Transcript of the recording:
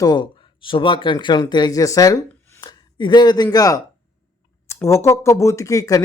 శుభాకాంక్షలను తెలియజేశారు. ఇదే విధంగా ఒక్కొక్క బూత్కి కనీసం.